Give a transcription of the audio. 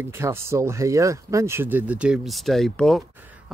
Castle here, mentioned in the Domesday Book.